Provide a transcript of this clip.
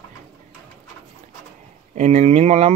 En el mismo alambre.